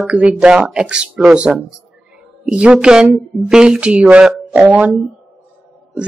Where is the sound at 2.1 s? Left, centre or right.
Centre.